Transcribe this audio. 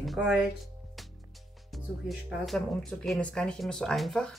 Gold. Versuche hier sparsam umzugehen, ist gar nicht immer so einfach.